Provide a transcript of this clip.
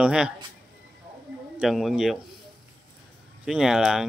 Ha. Trần Quang Diệu. Số nhà là.